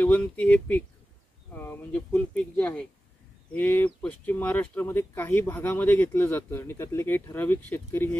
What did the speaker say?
शेवंती हे पीक म्हणजे full peak जे आहे हे पश्चिम महाराष्ट्रामध्ये काही भागामध्ये घेतलं जातं आणि त्यातले काही ठराविक शेतकरी हे.